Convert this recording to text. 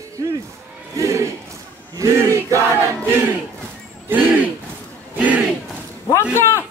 Kiri. Kiri. Kiri, kanan, kiri. Kiri. Kiri. Langkah.